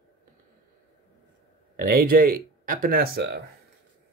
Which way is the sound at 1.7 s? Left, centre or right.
Right.